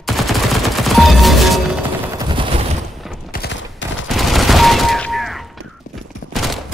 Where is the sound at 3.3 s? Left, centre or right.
Left.